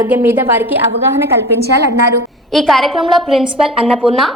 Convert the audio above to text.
ఆరోగ్యం మీద వారికి అవగాహన కల్పించాలన్నారు. ఈ కార్యక్రమంలో ప్రిన్సిపల్ అన్నపూర్ణ,